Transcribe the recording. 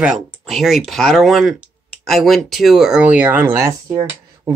That Harry Potter one I went to earlier on last year.